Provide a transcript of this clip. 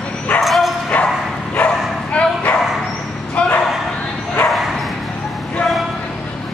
Out! Out!